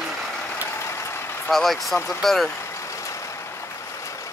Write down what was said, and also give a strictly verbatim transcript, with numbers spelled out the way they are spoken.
If I like something better.